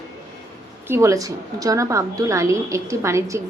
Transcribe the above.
কি বলেছে? জনাব আব্দুল আলীম একটি বাণিজ্যিক।